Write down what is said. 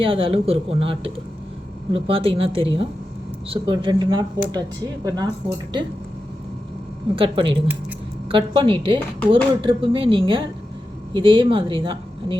தெரியாத அளவுக்கு இருக்கும் நாட்டு. உங்களுக்கு பார்த்தீங்கன்னா தெரியும். ஸோ இப்போ 2 நாட் போட்டாச்சு. இப்போ நாட் போட்டுட்டு கட் பண்ணிவிடுங்க. கட் பண்ணிவிட்டு ஒரு ஒரு ட்ரிப்புமே நீங்கள் இதே மாதிரி தான். நீங்கள்.